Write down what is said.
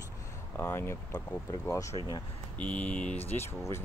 Нет такого приглашения. И здесь возникает